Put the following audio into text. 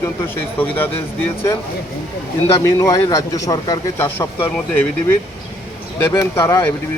পর্যন্ত সেই স্থগিতাদেশ দিয়েছেন। In the meanwhile রাজ্য সরকারকে 4 সপ্তাহের মধ্যে এফিডেভিট দেবেন তারা। এফিডেভিট।